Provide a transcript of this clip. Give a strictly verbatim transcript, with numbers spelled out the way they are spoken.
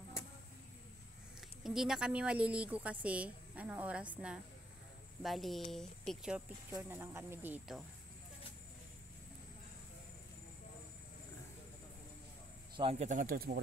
Hindi na kami maliligo kasi anong oras na. Bali, picture-picture na lang kami dito. Saan kita nga?